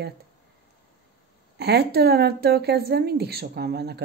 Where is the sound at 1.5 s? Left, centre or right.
Right.